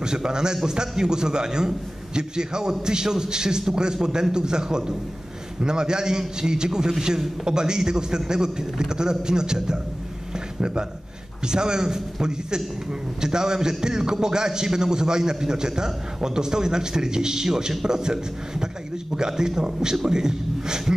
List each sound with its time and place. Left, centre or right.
0.0 s a man's voice: right
10.3 s a sound: right
11.4 s a man's voice: right